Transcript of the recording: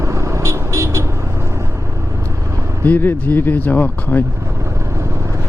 ধীরে ধীরে যাওয়া খাই।